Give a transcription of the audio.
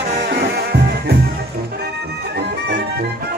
(no speech)